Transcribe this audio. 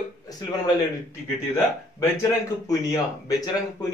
Silver medal കിട്ടിയത് ബജ്രംഗ് പുനിയ. ബജ്രംഗ്.